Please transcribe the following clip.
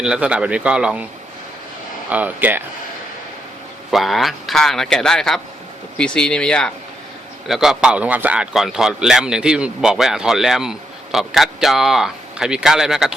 ลักษณะแบบนี้ก็ลอง แกะ ฝาข้างนะแกะได้ครับ PC นี่ไม่ยาก แล้วก็เป่าทำความสะอาดก่อนถอดแรมอย่างที่บอกไปอ่ะถอดแรมถอดการ์ดจอ ใครมีการ์ดอะไรมาก็